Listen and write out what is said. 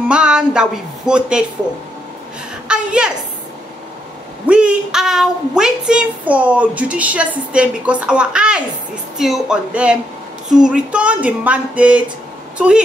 Man that we voted for. And yes, we are waiting for judicial system because our eyes is still on them to return the mandate to him.